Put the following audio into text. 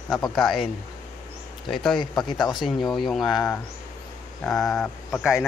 Na pagkain. So ito, ipakita ko sa inyo yung pagkain.